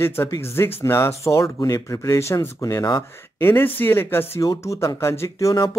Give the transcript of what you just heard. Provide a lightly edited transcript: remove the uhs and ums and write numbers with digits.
ཙ་པིག་གཟིགས་ན་སོལཊ་གུན་ནི་པྲི་པ་རེ་ཤནས་གུན་ནི་ནང་NaCl ཀ་CO2 བཏང་ཁན་ཅིག་ཏེ་ནང་པོ་